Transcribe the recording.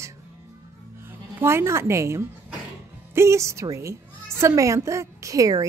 Why not name these three Samantha, Carrie,